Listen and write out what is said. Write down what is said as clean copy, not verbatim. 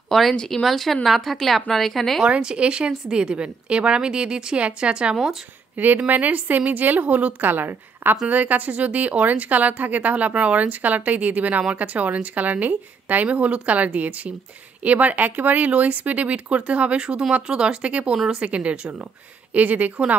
Orange emulsion না থাকলে আপনারা এখানে অরেঞ্জ এসেন্স দিয়ে দিবেন। এবার আমি দিয়ে দিচ্ছি 1 চা চামচ রেডম্যানের সেমি জেল হলুদ কালার। আপনাদের কাছে যদি অরেঞ্জ কালার থাকে তাহলে আপনারা অরেঞ্জ কালারটাই দিয়ে দিবেন, আমার কাছে অরেঞ্জ কালার নেই তাই আমি হলুদ কালার দিয়েছি। এবার একেবারেই লো স্পিডে বিট করতে হবে শুধুমাত্র 10 থেকে 15 সেকেন্ডের জন্য। এই যে দেখুন,